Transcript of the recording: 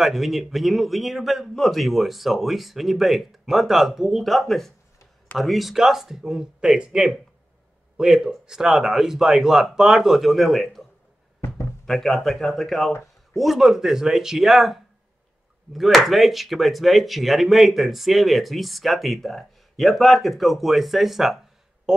Viņi ir nodzīvojusi savu, viss, viņi beigti. Man tādu pulti atnes ar visu kasti un teica, ņem, lieto, strādā, viss baigi labi, pārdod, jo nelieto. Tā kā uzmanieties, veči, jā? Kāpēc veči, arī meitenes, sievietes, visi skatītāji. Ja pērkat kaut ko SSA,